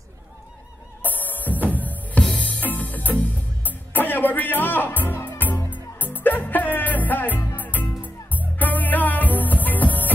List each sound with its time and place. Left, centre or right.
1.0 s music: left